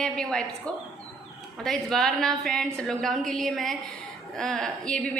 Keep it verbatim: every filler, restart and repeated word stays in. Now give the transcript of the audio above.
अपनी वाइब्स को। तो इस बार ना फ्रेंड्स लॉकडाउन के लिए मैं आ, ये भी।